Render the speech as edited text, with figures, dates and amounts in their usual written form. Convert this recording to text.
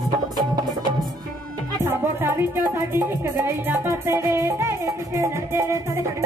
اٹھاں ووٹاں وچوں ساڈی اک گئی نہ پاسے وے، تیرے پچھے لڑدے رہے ساڈے۔